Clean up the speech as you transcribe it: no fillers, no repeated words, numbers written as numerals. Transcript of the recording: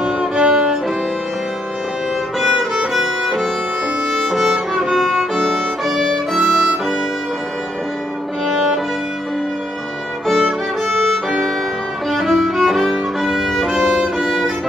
(no speech)